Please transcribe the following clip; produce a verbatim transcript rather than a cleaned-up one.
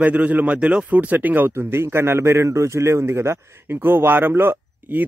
ఐదు రోజుల మధ్యలో ఫ్రూట్ సెట్టింగ్ అవుతుంది. ఇంకా నలభై రెండు రోజులే ఉంది కదా, ఇంకో వారంలో ఈ.